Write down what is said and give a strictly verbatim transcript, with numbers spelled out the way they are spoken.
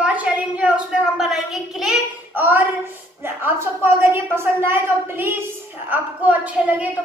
और चैलेंज है, उसमें हम बनाएंगे क्ले। और आप सबको अगर ये पसंद आए तो प्लीज, आपको अच्छे लगे तो।